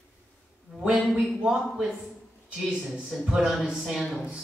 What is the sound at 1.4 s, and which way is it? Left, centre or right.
Speech, centre.